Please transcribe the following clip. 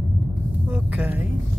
Ok.